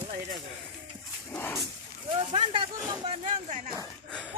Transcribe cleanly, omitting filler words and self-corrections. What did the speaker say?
বান্দা করলাম বা নেওয়া যায় না।